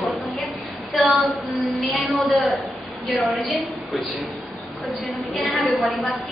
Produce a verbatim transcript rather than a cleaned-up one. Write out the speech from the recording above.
Okay. So, mm, may I know the your origin? Cochin. Cochin. Okay. Can I have your body parts, please?